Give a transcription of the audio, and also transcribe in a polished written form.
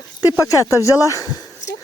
Ти пакета взяла?